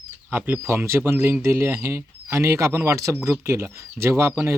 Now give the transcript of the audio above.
आपली फॉर्मची पण लिंक दिली आहे आणि एक आपण व्हॉट्सअप ग्रुप केला. जेव्हा आपण हे